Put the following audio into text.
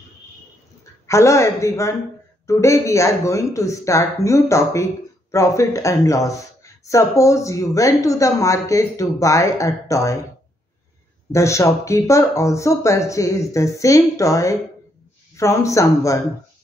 Hello everyone. Today we are going to start new topic, profit and loss. Suppose you went to the market to buy a toy. The shopkeeper also purchased the same toy from someone.